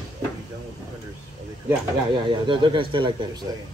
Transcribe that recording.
Are you done with the fenders? Are they Yeah. They're gonna stay like that. They're staying.